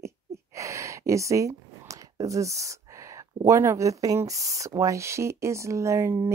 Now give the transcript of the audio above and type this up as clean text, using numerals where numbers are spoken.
You see, this is one of the things why she is learning.